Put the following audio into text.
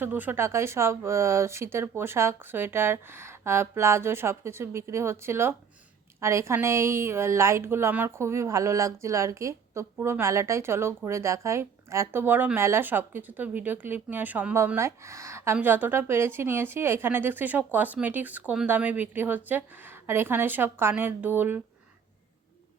200 টাকায় সব শীতের পোশাক, সোয়েটার, প্লাজো সব কিছু বিক্রি হচ্ছিল। আর এখানে এই লাইটগুলো আমার খুবই ভালো লাগছিল আর কি। তো পুরো মেলাটাই চলো ঘুরে দেখাই। এত বড় মেলা, সব কিছু তো ভিডিও ক্লিপ নেওয়া সম্ভব নয়, আমি যতটা পেরেছি নিয়েছি। এখানে দেখছি সব কসমেটিক্স কম দামে বিক্রি হচ্ছে। আর এখানে সব কানের দুল।